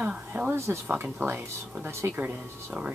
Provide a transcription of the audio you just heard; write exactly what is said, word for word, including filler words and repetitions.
The hell is this fucking place? Where the secret is? It's over.